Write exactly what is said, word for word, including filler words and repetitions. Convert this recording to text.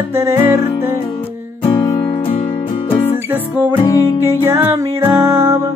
Tenerte. Entonces descubrí que ya miraba.